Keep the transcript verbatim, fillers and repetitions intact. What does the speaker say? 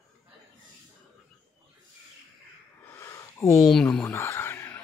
ओम नमो Narayan.